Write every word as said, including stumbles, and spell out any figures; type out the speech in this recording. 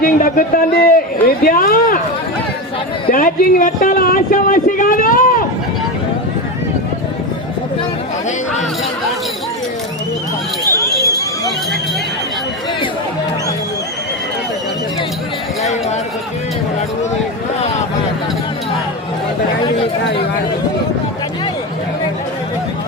తగ్గుతుంది విద్య. ఛార్జింగ్ పెట్టాల, ఆశావాసి కాదు.